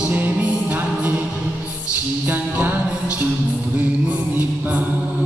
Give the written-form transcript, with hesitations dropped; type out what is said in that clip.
재미난 일, 시간 가는 줄 모르는 이 밤.